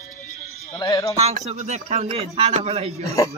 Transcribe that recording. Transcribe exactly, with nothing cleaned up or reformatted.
ମାଂସକୁ ଦେଖାଉନି, ଝାଡା ଫାଡା ହେଇଯିବ।